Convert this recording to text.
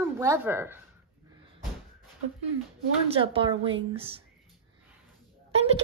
Weather warms up our wings.